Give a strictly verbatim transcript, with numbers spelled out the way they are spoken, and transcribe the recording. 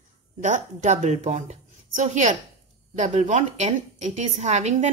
The double bond. So here double bond N, it is having the